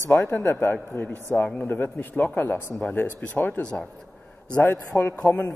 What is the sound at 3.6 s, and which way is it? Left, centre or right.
Speech, centre.